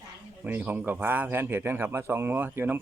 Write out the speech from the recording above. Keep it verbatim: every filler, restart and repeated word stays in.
วันนี้ผมกับพาแฟนเพจแฟนคลับมาส่องงัวอยู่น้ำ